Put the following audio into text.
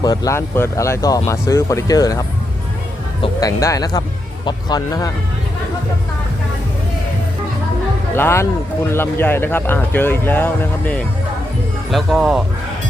เปิดร้านเปิดอะไรก็มาซื้อเฟอร์นิเจอร์นะครับ ตกแต่งได้นะครับป๊อปคอร์นนะฮะ ร้านคุณลำไยนะครับเจออีกแล้วนะครับนี่ แล้วก็